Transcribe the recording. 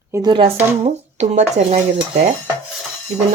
ಇದು ರಸಮ್ಮು ತುಂಬ ಚೆನ್ನಾಗಿರುತ್ತೆ. ಇದನ್ನು.